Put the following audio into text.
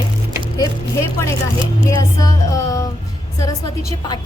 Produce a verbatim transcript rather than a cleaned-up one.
हे हे पण एक आहे. हे असं अ, सरस्वतीची पाटी.